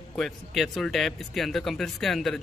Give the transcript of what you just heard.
Capsule type इसके अंदर compressor के अंदर।